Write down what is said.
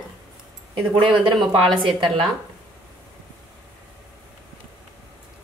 இது கூட வந்து நம்ம பாலை சேர்த்துடலாம்.